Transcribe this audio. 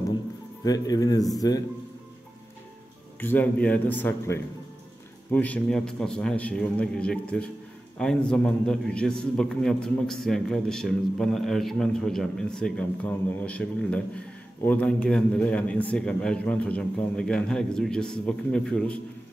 Alın ve evinizde güzel bir yerde saklayın. Bu işlemi yaptıktan sonra her şey yoluna girecektir. Aynı zamanda ücretsiz bakım yaptırmak isteyen kardeşlerimiz bana Ercüment Hocam Instagram kanalına ulaşabilirler. Oradan gelenlere, yani Instagram Ercüment Hocam kanalına gelen herkese ücretsiz bakım yapıyoruz.